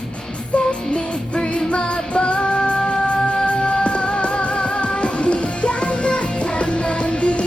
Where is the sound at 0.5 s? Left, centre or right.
Left.